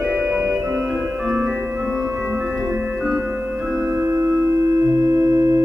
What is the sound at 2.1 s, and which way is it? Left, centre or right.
Music, right.